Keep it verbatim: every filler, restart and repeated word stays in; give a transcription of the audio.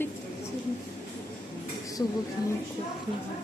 Совок кухні.